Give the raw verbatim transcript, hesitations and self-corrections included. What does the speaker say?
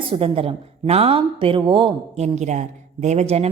சுதந்திரம் நாம் பெறுவோம் என்கிறார். தேவஜனம்.